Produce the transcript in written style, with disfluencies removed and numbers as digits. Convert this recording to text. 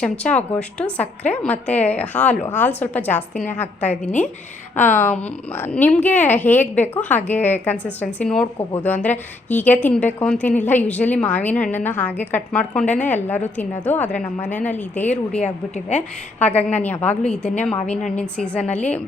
ಚಮಚ ಆಗುವಷ್ಟು ಸಕ್ಕರೆ ಮತ್ತು ಹಾಲು ಸ್ವಲ್ಪ ಜಾಸ್ತಿನೇ ಹಾಕ್ತಾಯಿದ್ದೀನಿ. ನಿಮಗೆ ಹೇಗೆ ಬೇಕೋ ಹಾಗೆ ಕನ್ಸಿಸ್ಟೆನ್ಸಿ ನೋಡ್ಕೋಬೋದು. ಅಂದರೆ ಹೀಗೆ ತಿನ್ನಬೇಕು ಅಂತೇನಿಲ್ಲ. ಯೂಶ್ವಲಿ ಮಾವಿನ ಹಣ್ಣನ್ನು ಹಾಗೆ ಕಟ್ ಮಾಡ್ಕೊಂಡೇ ಎಲ್ಲರೂ ತಿನ್ನೋದು. ಆದರೆ ನಮ್ಮ ಮನೆಯಲ್ಲಿ ಇದೇ ರೂಢಿ ಆಗಿಬಿಟ್ಟಿದೆ. ಹಾಗಾಗಿ ನಾನು ಯಾವಾಗಲೂ ಇದನ್ನೇ ಮಾವಿನ ಹಣ್ಣಿನ ಸೀಸನಲ್ಲಿ.